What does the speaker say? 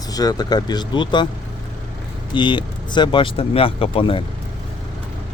Вже така більш дута. І це, бачите, м'яка панель.